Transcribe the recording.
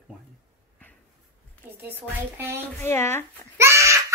One. Is this white paint? Yeah.